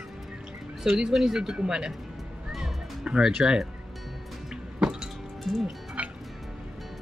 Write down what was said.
So this one is the Tucumana. All right, try it.